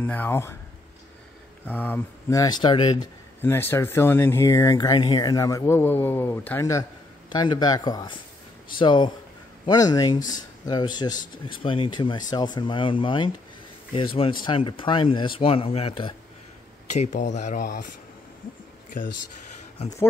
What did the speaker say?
Now. And then I started filling in here and grinding here, and I'm like, whoa, whoa, whoa, whoa, time to back off. So one of the things that I was just explaining to myself in my own mind is when it's time to prime this, one, I'm gonna have to tape all that off because unfortunately